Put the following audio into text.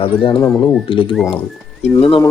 അതിലാണ് നമ്മൾ ഊട്ടിയിലേക്ക് പോണത്. ഇന്ന് നമ്മൾ